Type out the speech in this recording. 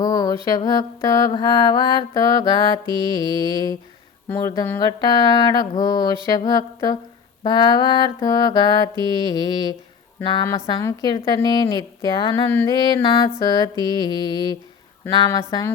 घोष भक्त भावार्थ गाती. मृदुंग टाळ घोष भक्त भावार्थ गाती. नामसंकीर्तने नित्यानंदे नाचती. नामसं.